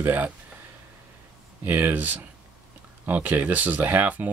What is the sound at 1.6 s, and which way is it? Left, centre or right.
Speech, right.